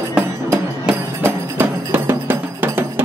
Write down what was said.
(no speech)